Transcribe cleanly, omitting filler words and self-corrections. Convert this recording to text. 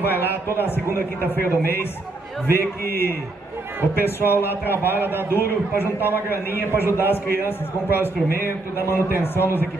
Vai lá toda segunda, quinta-feira do mês, vê que o pessoal lá trabalha, dá duro para juntar uma graninha para ajudar as crianças, comprar o instrumento, dar manutenção nos equipamentos.